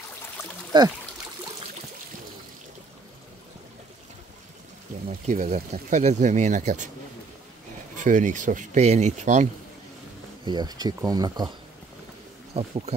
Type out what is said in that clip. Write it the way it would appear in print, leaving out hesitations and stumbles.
Ugye majd kivezetnek fedezőméneket. Főnixos Pén itt van. Ugye a csikómnak a apukája.